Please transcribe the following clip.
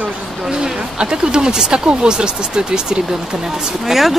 Тоже здорово, да? А как вы думаете, с какого возраста стоит вести ребенка на этот спектакль? Ну, я